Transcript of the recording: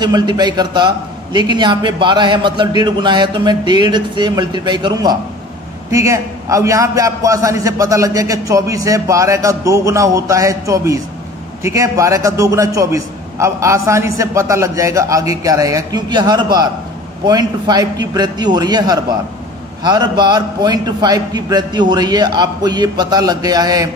Multiply करता, लेकिन यहाँ पे 12 है मतलब 1.5 गुना है, तो मैं 1.5 से मल्टीप्लाई करूंगा। ठीक है, अब यहाँ पे आपको आसानी से पता लग गया कि 24 है, 12 का 2 गुना होता है 24। ठीक है, 12 का 2 गुना 24। अब आसानी से पता लग जाएगा आगे क्या रहेगा, क्योंकि हर बार 0.5 की वृद्धि हो रही है, हर बार 0.5 की वृद्धि हो रही है, आपको ये पता लग गया है।